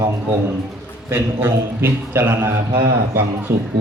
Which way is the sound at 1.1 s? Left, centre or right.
Right.